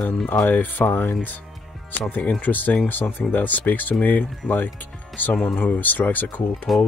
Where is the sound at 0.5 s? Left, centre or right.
Left.